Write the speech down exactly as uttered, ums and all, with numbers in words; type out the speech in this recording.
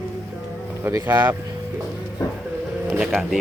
สวัสดีครับ บรรยากาศดี